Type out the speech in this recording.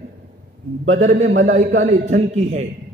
बदर में मलाइका ने जंग की है।